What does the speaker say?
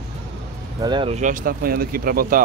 Galera, o Jorge tá apanhando aqui pra botar.